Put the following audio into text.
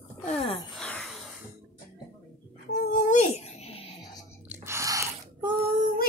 Ah. Ooh-wee. Ooh-wee.